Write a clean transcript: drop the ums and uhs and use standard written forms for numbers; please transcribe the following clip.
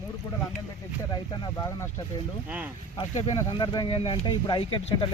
3 పూటలు అన్నం పెట్టిస్తే రైతన్న బాగా నష్టపోయిండు. నష్టపోయిన సందర్భంగా ఏంటంటే ఇప్పుడు ఐకేపీ సెంటర్.